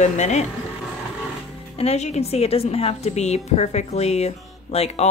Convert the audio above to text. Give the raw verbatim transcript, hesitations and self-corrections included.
A minute. And as you can see, it doesn't have to be perfectly like all.